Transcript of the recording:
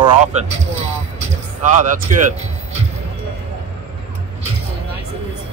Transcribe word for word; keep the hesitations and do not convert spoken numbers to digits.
More often. More often, yes. Ah, that's good. So nice that this.